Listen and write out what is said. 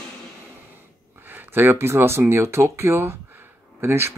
Zeige ich ein bisschen was von Neo Tokyo. Bei den